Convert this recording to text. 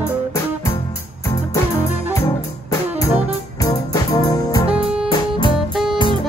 (no speech)